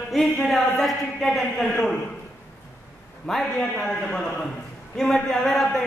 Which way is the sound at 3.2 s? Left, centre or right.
Centre.